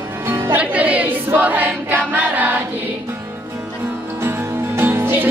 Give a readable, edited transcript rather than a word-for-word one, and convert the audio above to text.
Tak tedy s Bohem, kamarádi.